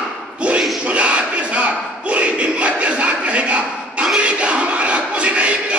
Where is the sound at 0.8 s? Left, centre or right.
Right.